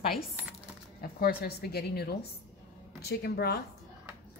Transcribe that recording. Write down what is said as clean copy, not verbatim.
Spice, of course, our spaghetti noodles, chicken broth.